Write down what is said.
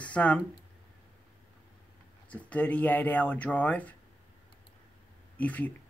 Sun. It's a 38-hour drive. If you